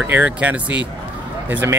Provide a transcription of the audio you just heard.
Eric Kenesie is the man.